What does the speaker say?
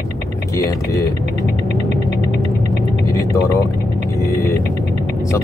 Aqui entre Peritoró e Santo